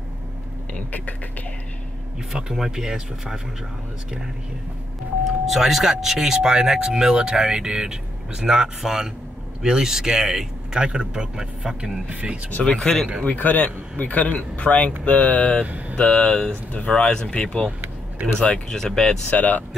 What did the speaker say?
In cash. You fucking wipe your ass for $500. Get out of here. So I just got chased by an ex-military dude. It was not fun. Really scary. Guy could have broke my fucking face with one finger. So we couldn't prank the Verizon people. It was just a bad setup.